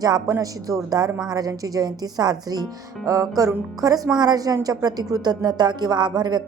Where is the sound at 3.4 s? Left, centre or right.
Right.